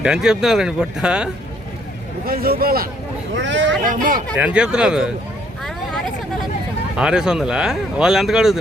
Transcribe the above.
ఎంత చెప్తున్నారండి బుట్ట? ఎంత చెప్తున్నారు? 600. వాళ్ళు ఎంత అడుగుతున్నారు?